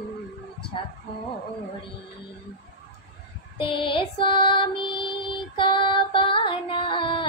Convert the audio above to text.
छखोड़ी। ते स्वामी का बना।